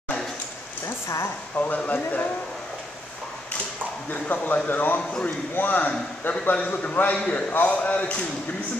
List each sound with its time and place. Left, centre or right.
1.0 s speech: left
1.6 s speech: left
4.1 s a man's voice: left
7.2 s a man's voice: left